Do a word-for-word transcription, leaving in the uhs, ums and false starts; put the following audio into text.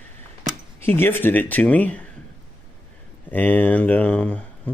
He gifted it to me, and um, I'm